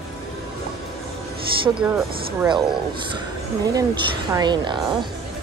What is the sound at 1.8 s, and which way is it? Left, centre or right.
Speech, centre.